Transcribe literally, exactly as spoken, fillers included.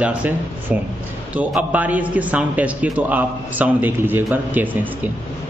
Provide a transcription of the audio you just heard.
से फ़ोन। तो अब बारी है इसके साउंड टेस्ट की, तो आप साउंड देख लीजिए एक बार कैसे हैं इसके।